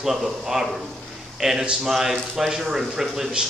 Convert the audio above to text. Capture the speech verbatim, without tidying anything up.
Club of Auburn, and it's my pleasure and privilege.